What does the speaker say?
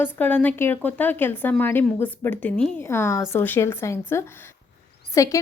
ಗಳನ್ನು ಕೇಳ್ಕೊತಾ ಕೆಲಸ ಮಾಡಿ ಮುಗಿಸ್ಬಿಡ್ತೀನಿ. Social science second.